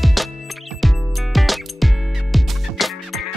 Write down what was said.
(no speech)